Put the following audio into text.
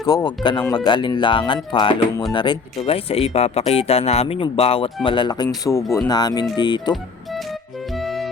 Ko, huwag ka nang mag-alinlangan, follow mo na rin. Ito guys, ay ipapakita namin yung bawat malalaking subo namin dito.